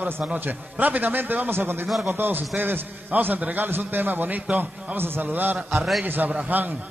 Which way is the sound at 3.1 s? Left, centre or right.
Right.